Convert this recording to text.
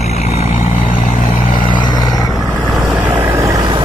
(no speech)